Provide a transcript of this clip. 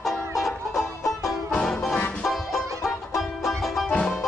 (no speech)